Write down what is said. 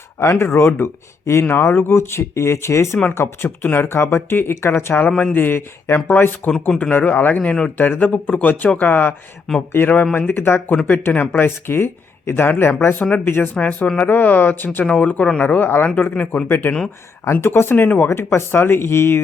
And road, ఈ నాలుగు చేసి మనకు అప్పు చెప్తున్నారు. కాబట్టి ఇక్కడ చాలామంది ఎంప్లాయీస్ కొనుక్కుంటున్నారు. అలాగే నేను దరిదాపు ఇప్పుడు వచ్చి ఒక 20 మందికి దాకా కొనిపెట్టాను ఎంప్లాయీస్కి. దాంట్లో ఎంప్లాయీస్ ఉన్నారు, బిజినెస్ మ్యాన్స్ ఉన్నారు, చిన్న చిన్న వాళ్ళు కూడా ఉన్నారు. అలాంటి వాళ్ళకి నేను కొనిపెట్టాను. అందుకోసం నేను 1కి 10 సార్లు ఈ